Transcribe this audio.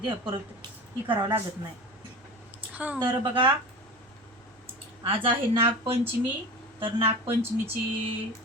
परत ही करावं लागत नाही. तर बघा, आज आहे नागपंचमी. तर नागपंचमीची.